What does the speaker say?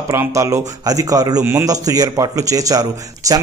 ప్రాంతాల్లో అధికారులు ముందస్తు ఏర్పాట్లు చేశారు.